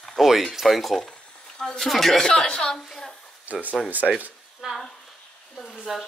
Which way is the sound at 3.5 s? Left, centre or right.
Right.